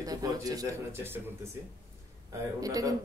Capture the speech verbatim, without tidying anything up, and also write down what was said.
একটু গর্জিয়াস দেখানোর চেষ্টা করতেছি। আর ওড়নাটা।